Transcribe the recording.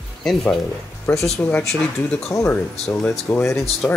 and violet. Precious will actually do the coloring, so let's go ahead and start.